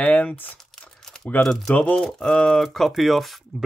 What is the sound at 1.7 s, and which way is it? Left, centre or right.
Speech, centre.